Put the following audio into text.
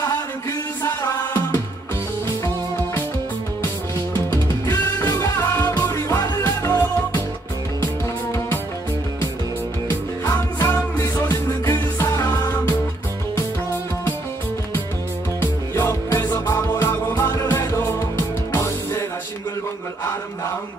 하는 그 사람, 그 누가 아무리 화를 내도 항상 미소 짓는 그 사람, 옆에서 바보라고 말을 해도 언제나 싱글벙글 아름다운.